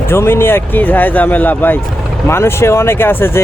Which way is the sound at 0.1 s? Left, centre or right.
Left.